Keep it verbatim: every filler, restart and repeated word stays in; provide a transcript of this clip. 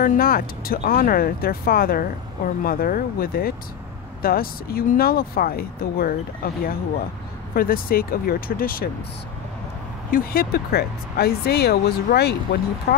Are not to honor their father or mother with it. Thus you nullify the word of Yahuwah for the sake of your traditions. You hypocrites! Isaiah was right when he